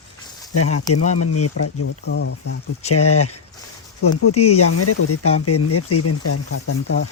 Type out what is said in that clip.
และหากเห็นว่ามันมีประโยชน์ก็ฝากกดแชร์ ส่วนผู้ที่ยังไม่ได้กดติดตามเป็น FC เป็นแฟนคลับกันก็